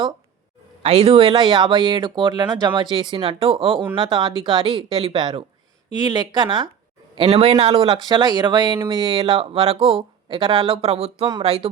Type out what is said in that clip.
5,057 కోట్లను జమ చేసినట్టు ఓ ఉన్నతాధికారి తెలిపారు. ఈ లెక్కన 84,28,000 వరకు ఎకరాల్లో ప్రభుత్వం రైతు.